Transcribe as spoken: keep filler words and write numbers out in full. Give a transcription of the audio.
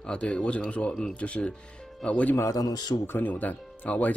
啊，对，我只能说，嗯，就是，呃，我已经把它当成十五颗扭蛋啊，外。